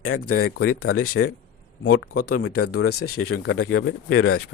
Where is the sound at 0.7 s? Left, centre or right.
Left.